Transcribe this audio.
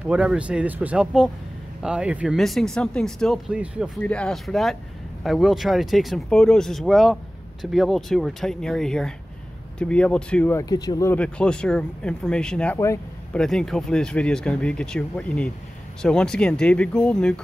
Whatever to say this was helpful. If you're missing something still, please feel free to ask for that. I will try to take some photos as well to be able to, we're tight in area here, to be able to get you a little bit closer information that way. But I think hopefully this video is going to be get you what you need. So once again, David Gould, New.